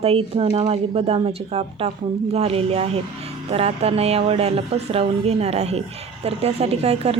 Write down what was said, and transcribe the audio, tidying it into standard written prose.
आता इथं ना माझे बदामाचे काप टाकून झालेले आहेत. तर आता ना या वड्याला पसरवून घेणार आहे. तर त्यासाठी काय करणार?